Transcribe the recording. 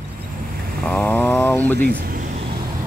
Unbedingt.